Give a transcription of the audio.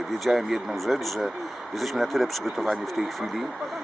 Wiedziałem jedną rzecz, że jesteśmy na tyle przygotowani w tej chwili,